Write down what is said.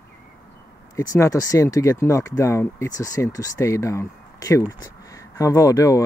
It's not a sin to get knocked down, it's a sin to stay down. Coolt. Han var då.